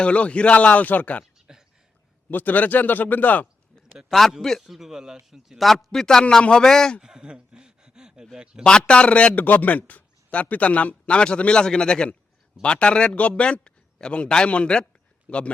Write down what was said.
হলো হীরালাল সরকার। বুঝতে পেরেছেন দর্শকবৃন্দ? তার পিতার নাম হবে butter red government. তার পিতার নাম, নামের সাথে মিল আছে কিনা দেখেন, butter red government এবং diamond red government.